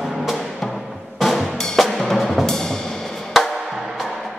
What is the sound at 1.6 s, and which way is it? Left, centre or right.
Drum, centre.